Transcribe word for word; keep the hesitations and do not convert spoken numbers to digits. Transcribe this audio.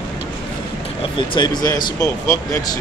I finna tape his ass some more. Fuck that shit.